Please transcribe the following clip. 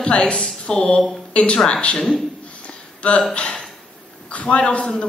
Place for interaction, but quite often the